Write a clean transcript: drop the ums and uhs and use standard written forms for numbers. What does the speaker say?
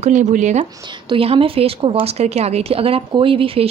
नहीं भूलिएगा। तो यहाँ मैं फेस को वॉश करके आ गई थी। अगर आप कोई भी फेस